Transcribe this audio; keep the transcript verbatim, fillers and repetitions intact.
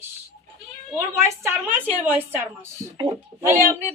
ওর বয়স চার মাস, এর বয়স চার মাস। তাহলে আপনি।